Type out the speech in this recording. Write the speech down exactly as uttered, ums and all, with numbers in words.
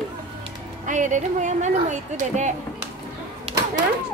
Ayo Dede mau yang mana? Mau itu Dede? Hah?